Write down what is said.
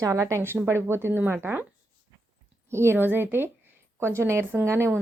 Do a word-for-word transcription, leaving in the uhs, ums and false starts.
చాలా టెన్షన్ పడిపోతుంది అన్నమాట. ఈరోజైతే కొంచెం నీరసంగానే ఉంది.